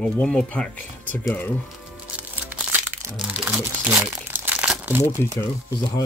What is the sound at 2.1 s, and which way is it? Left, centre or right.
Music, centre.